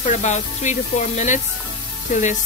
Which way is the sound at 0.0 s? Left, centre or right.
Left.